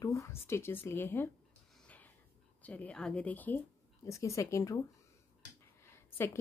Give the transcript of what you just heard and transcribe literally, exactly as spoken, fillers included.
To stitches लिए हैं। चलिए आगे देखिए इसकी second row. Second.